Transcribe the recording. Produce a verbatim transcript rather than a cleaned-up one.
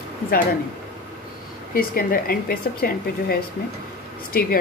ज़्यादा नहीं। फिर इसके अंदर एंड पे, सबसे एंड पे जो है इसमें स्टीविया।